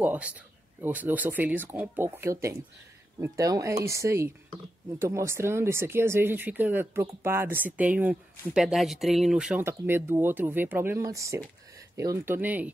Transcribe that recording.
Gosto. Eu sou feliz com o pouco que eu tenho. Então, é isso aí. Eu tô mostrando isso aqui, às vezes a gente fica preocupado se tem um pedaço de trem ali no chão, tá com medo do outro ver, problema seu. Eu não tô nem aí.